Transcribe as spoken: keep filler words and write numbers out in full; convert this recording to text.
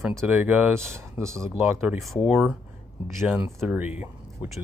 Today, guys. This is a Glock thirty-four Gen three, which is